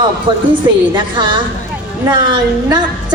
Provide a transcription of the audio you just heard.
คนที่สี่นะคะ นางนัก